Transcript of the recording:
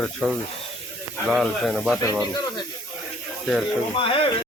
26 લાલ છે ને બાટે વાળું 1326.